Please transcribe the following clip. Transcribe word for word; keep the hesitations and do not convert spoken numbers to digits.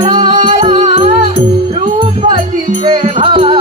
रूप तिचे.